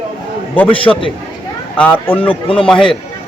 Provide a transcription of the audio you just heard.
ভবিষ্যতে আর অন্য কোনো মাহের।